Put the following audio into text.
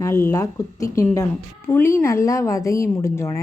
நல்லா குத்தி கிண்டணும். புளி நல்லா வதங்கி முடிஞ்சோடனே.